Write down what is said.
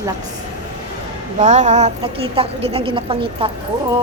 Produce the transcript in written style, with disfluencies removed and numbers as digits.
Lux. But nakita ko gid ang ginapangita ko.